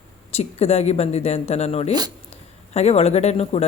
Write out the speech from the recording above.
ಚಿಕ್ಕದಾಗಿ ಬಂದಿದೆ ಅಂತ ನೋಡಿ. ಹಾಗೆ ಒಳಗಡೆನೂ ಕೂಡ.